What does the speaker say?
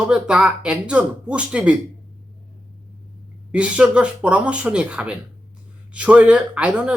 হবে তা একজন পুষ্টিবিদ বিশেষজ্ঞ পরামর্শ নিয়ে খাবেন। শরীরে আয়রনের